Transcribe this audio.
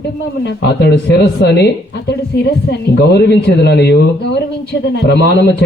కుటుంబమునకు అతడు శిరస్సు అని అతడు శిరస్సని గౌరవించెదననియు గౌరవించదనని ప్రమాణము.